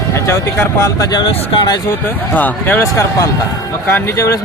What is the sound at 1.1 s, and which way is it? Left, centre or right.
Speech, left.